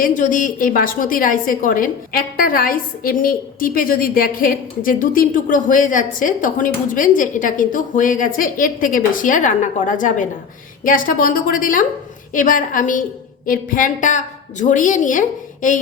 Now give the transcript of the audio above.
যদি এই বাসমতি রাইসে করেন, একটা রাইস এমনি টিপে যদি দেখেন যে 2-3 টুকরো হয়ে যাচ্ছে, তখনই বুঝবেন যে এটা কিন্তু হয়ে গেছে, এর থেকে বেশি আর রান্না করা যাবে না। গ্যাসটা বন্ধ করে দিলাম। এবার আমি এর ফ্যানটা ঝরিয়ে নিয়ে এই